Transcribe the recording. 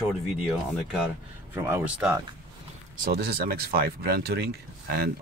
Short video on the car from our stock. So this is MX-5 Grand Touring, and